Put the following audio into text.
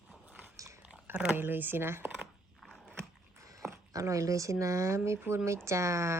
อร่อยเลยสินะ อร่อยเลยสินะ ไม่พูดไม่จา